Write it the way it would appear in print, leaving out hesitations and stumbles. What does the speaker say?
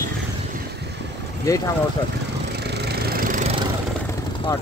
यही ठाउँमा हो सर।